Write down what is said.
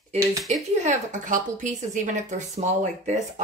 Is if you have a couple pieces, even if they're small like this,